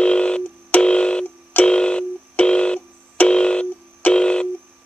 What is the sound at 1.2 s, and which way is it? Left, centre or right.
Telephone, left.